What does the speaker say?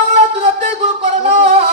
দুনিয়াতে করে না।